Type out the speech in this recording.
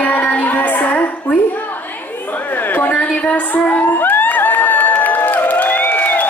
Anniversaire, oui? Bon anniversaire.